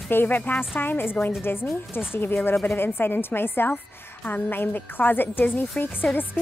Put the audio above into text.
Favorite pastime is going to Disney, just to give you a little bit of insight into myself. I'm a closet Disney freak, so to speak.